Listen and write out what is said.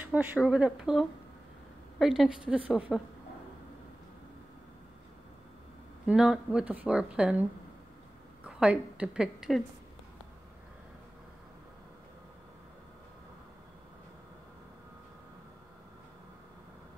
Dishwasher over that pillow, right next to the sofa. Not what the floor plan quite depicted.